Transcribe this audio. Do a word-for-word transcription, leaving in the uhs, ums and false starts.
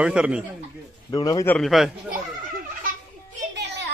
फैथारनि दौना फैथारनि फाय।